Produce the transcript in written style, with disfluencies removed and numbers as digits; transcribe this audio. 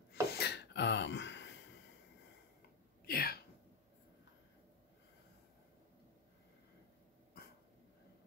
Yeah.